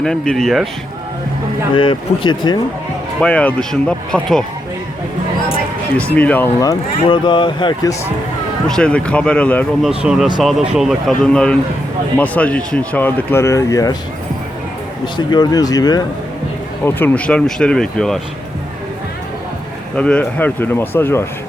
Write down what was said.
Bir yer. Phuket'in bayağı dışında Pato ismiyle anılan. Burada herkes bu şekilde kabareler, ondan sonra sağda solda kadınların masaj için çağırdıkları yer. İşte gördüğünüz gibi oturmuşlar, müşteri bekliyorlar. Tabii her türlü masaj var.